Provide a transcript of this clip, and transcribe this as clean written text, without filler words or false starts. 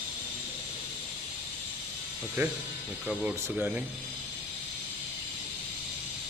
Okay, మీ cupboards కానీ.